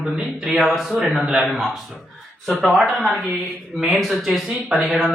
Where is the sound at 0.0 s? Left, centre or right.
Centre.